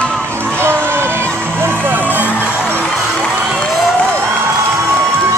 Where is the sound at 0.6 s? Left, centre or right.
Right.